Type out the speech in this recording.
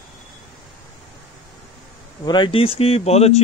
Varieties की बहुत अच्छी।